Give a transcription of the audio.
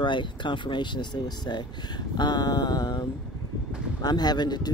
Right, confirmation, as they would say. I'm having to do